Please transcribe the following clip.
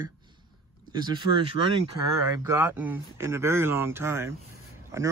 Is the first running car I've gotten in a very long time. I